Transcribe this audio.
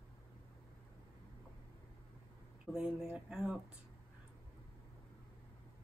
Blend that out.